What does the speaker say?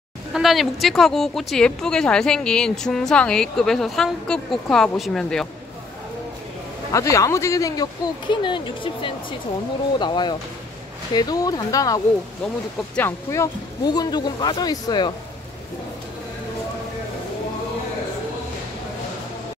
한 단이 묵직하고 꽃이 예쁘게 잘생긴 중상 A급에서 상급 국화 보시면 돼요. 아주 야무지게 생겼고 키는 60cm 전후로 나와요. 대도 단단하고 너무 두껍지 않고요. 목은 조금 빠져 있어요.